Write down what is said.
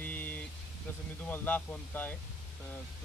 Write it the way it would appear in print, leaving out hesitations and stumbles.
जसं मी तुम्हाला दाखवून काय तर.